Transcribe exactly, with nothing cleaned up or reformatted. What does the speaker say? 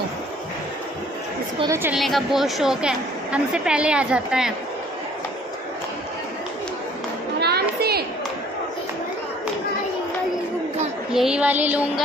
इसको तो चलने का बहुत शौक है, हमसे पहले आ जाता है। आराम से यही वाली लूंगा।